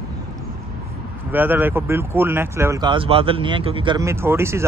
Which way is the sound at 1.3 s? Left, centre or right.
Centre.